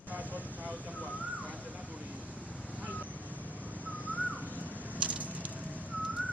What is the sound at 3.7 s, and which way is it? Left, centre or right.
Whistling, right.